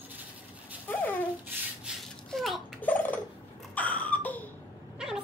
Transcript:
What?